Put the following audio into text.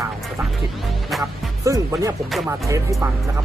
ภาษาอังกฤษนะครับ ซึ่งวันนี้ผมจะมา test ให้ฟังนะครับ